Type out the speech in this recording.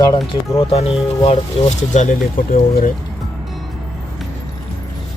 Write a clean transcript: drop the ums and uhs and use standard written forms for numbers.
झाडांची ग्रोथ आणि वाढ व्यवस्थित झालेली, फुटवे वगैरे.